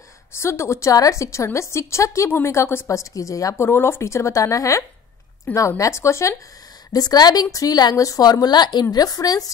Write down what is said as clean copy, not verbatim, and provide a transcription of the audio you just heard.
शुद्ध उच्चारण शिक्षण में शिक्षक की भूमिका को स्पष्ट कीजिए। आपको role of teacher बताना है। Now next question, describing three language formula in reference.